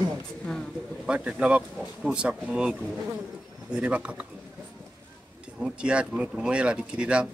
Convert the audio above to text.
Kuba tetunaba okutuusa ku muntu, mubeere bakakamu, temutya, temweralikirira.